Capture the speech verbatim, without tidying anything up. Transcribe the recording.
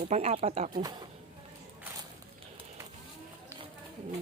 Pang-apat ako.